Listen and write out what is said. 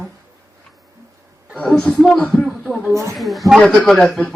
О, щось мама приготувала. Ні, це Коля опять.